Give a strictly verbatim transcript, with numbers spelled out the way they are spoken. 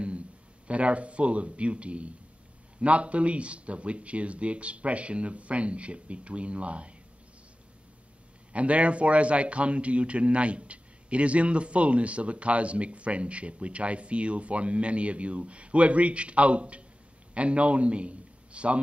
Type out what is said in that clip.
That are full of beauty, not the least of which is the expression of friendship between lives. And therefore, as I come to you tonight, it is in the fullness of a cosmic friendship which I feel for many of you who have reached out and known me, some.